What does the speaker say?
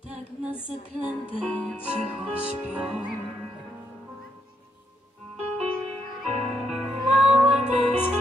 Tak w nas zaklęte cicho śpią. Mała.